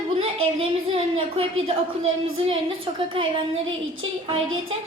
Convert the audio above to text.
Bunu evlerimizin önüne koyup ya da okullarımızın önüne sokak hayvanları için ayrıyeten.